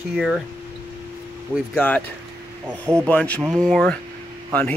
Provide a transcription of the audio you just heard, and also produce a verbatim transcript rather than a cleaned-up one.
Here we've got a whole bunch more on here.